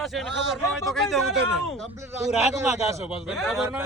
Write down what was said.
એને ખબર ન હોય તો કહી દઉં હું તને. તું રાગમાં ગાશો બસ, તને ખબર ન હોય.